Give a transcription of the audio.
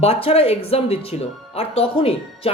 বাচ্চারা এক্সাম দিচ্ছিল আর তখনই।